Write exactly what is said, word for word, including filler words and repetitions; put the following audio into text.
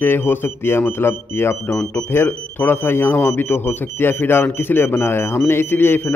हो सकती है, मतलब ये अप डाउन, तो फिर थोड़ा सा यहाँ वहाँ भी तो हो सकती है। फीड आयरन किस लिए बनाया है हमने? इसीलिए।